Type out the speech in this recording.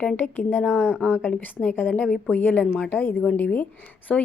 అంటే కిందన కనిపిస్తున్నాయి కదండి, అవి పొయ్యలు అనమాట. ఇదిగోండి ఇవి. సో.